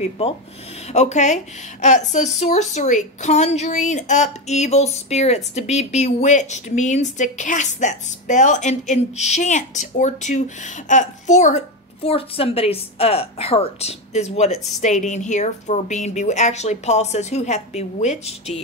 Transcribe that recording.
People. Okay, so sorcery, conjuring up evil spirits. To be bewitched means to cast that spell and enchant or to force somebody's hurt is what it's stating here for being bewitched. Actually, Paul says, who hath bewitched ye?